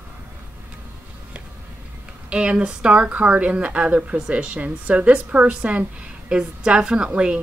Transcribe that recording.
And the Star card in the other position. So this person is definitely